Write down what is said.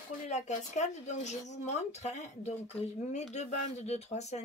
Coller la cascade, donc je vous montre, hein, donc mes deux bandes de 3